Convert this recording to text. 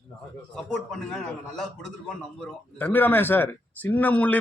Support பண்ணுங்க. நாங்கள் நல்லா கொடுத்துருக்கோம் நம்புறோம். தம்பி ராமையா சார், சின்ன முள்ளி.